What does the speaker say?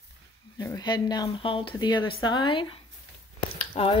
We're heading down the hall to the other side.